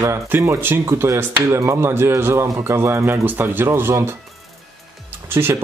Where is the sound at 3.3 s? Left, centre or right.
Right.